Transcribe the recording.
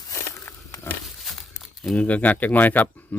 อ่ะ งักจักหน่อยครับ